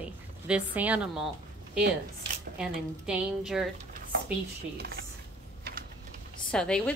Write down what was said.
This animal is an endangered species. So they would